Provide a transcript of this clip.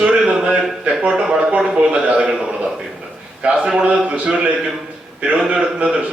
തൃശ്ശൂരിൽ നിന്ന് തെക്കോട്ടും വടക്കോട്ടും പോകുന്ന ജാഥകൾ നമ്മൾ നടത്തിയിട്ടുണ്ട്. കാസർഗോഡ് നിന്ന് തൃശ്ശൂരിലേക്കും തിരുവനന്തപുരത്ത് നിന്ന്.